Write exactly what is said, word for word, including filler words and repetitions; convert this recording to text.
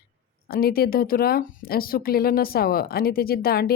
आणि ते धतुरा सुकलेलं नसावं आणि त्याची दांडी.